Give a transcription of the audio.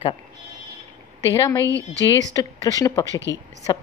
13 मई ज्येष्ठ कृष्ण पक्ष की।